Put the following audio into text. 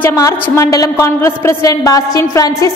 March മണ്ഡലം Congress president Bastin Francis.